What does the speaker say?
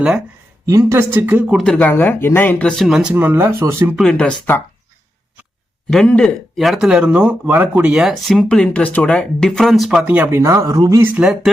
இன்ட்ரெஸ்ட்டுக்கு கொடுத்துருக்காங்க. என்ன இன்ட்ரெஸ்ட்னு மென்ஷன் பண்ணல. So simple interest தான். ரெண்டு இடத்துல இருந்தும் வரக்கூடிய சிம்பிள் இன்ட்ரெஸ்டோட டிஃப்ரென்ஸ் பார்த்தீங்க அப்படின்னா ருபீஸில்.